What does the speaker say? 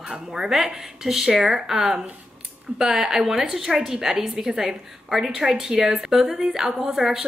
I'll have more of it to share. But I wanted to try Deep Eddies because I've already tried Tito's. Both of these alcohols are actually